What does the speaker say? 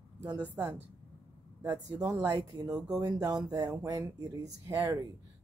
You understand? That you don't like, you know, going down there when it is hairy.